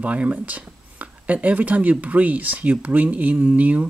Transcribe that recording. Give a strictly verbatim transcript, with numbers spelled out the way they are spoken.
Environment. And every time you breathe, you bring in new.